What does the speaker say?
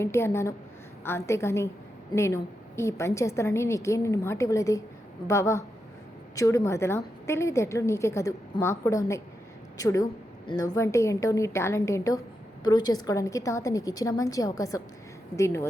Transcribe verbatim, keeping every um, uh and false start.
ఏంటి అన్నాను. అంతేగాని నేను ఈ పని చేస్తానని నీకేం నేను మాట ఇవ్వలేదే బావా. చూడు మరదలా, తెలివితేటలు నీకే కాదు మాకు కూడా ఉన్నాయి. చూడు, నువ్వంటే ఏంటో నీ టాలెంట్ ఏంటో ప్రూవ్ చేసుకోవడానికి తాత నీకు ఇచ్చిన మంచి అవకాశం. దీన్ని.